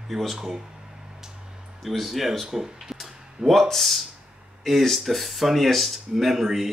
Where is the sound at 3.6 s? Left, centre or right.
Centre.